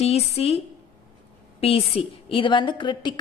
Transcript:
TC PC. இது வந்து critical.